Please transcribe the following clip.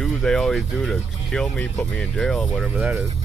They always do to kill me, put me in jail, whatever that is.